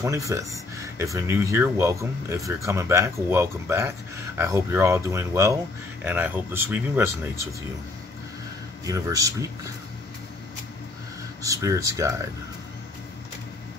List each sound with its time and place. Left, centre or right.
0.0 s speech: centre
8.8 s speech: centre
11.4 s speech: centre